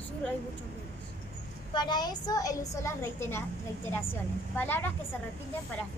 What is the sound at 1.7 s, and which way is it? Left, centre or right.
A woman's voice, centre.